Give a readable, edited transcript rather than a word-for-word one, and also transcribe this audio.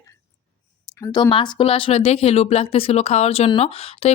তো মাছগুলো আসলে দেখে লোভ লাগতেছিল খাওয়ার জন্য। তো।